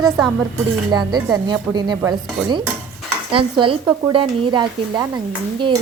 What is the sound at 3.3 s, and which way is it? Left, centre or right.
Speech, right.